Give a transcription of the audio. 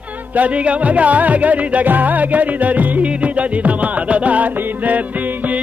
Sari ga ma ga ga ri da ga ga ri da ri ri da ni da ma da da ri na ri.